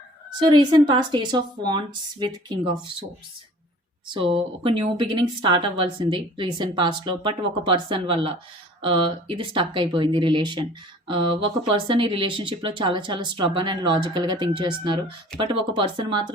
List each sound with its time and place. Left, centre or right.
0.3 s speech: centre
4.1 s speech: right